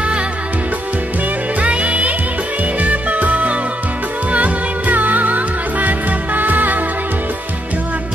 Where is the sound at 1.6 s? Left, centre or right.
Right.